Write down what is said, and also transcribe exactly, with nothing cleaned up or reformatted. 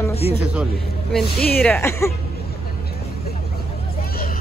No sé. quince soles. Mentira.